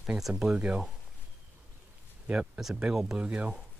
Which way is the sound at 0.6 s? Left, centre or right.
Right.